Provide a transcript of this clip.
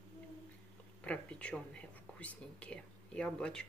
Пропеченные, вкусненькие яблочки.